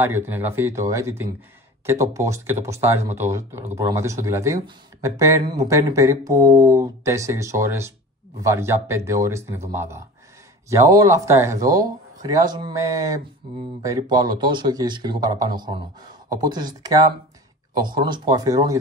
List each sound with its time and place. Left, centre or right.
0.0 s speech: centre